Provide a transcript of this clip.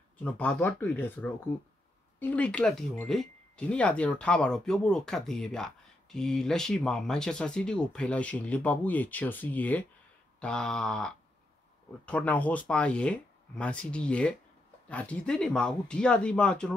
ကျွန်တော်ဘာသွားတွေ့လဲဆိုတော့အခုအင်္ဂလိပ်ကလပ်တွေပေါ့လေ၊ဒီနေ့ရာသီတော့ထားပါတော့ပြောဖို့တော့ခက်သေးရဲ့ဗျ။ဒီလက်ရှိမှာ Manchester City ကိုဖယ်လိုက်ရှင် Liverpool ရဲ့ Chelsea ရဲ့ဒါ Tottenham Hotspur ရဲ့ Man City ရဲ့ဒါဒီသင်းတွေမှာအခုဒီရာသီမှာကျွန်တော်